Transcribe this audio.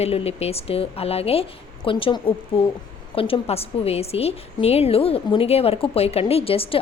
వెల్లుల్లి పేస్ట్, అలాగే కొంచెం ఉప్పు, కొంచెం పసుపు వేసి నీళ్లు మునిగే వరకు పోయకండి. జస్ట్.